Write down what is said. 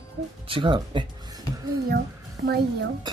違う。え。いいよ。まあいいよ。